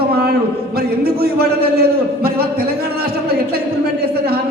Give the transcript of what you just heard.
అన్నాడు. మరి ఎందుకు ఇవ్వడం లేదు? మరి వాళ్ళు తెలంగాణ రాష్ట్రంలో ఎట్లా ఇంప్లిమెంట్ చేస్తారని హామీ.